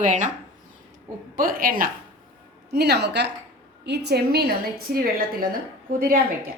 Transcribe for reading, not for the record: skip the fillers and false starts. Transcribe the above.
വേണം, ഉപ്പ്, എണ്ണ. ഇനി നമുക്ക് ഈ ചെമ്മീനൊന്ന് ഇച്ചിരി വെള്ളത്തിലൊന്ന് കുതിരാൻ വെക്കാം.